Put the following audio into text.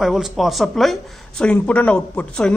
5 volts power supply. So input and output. So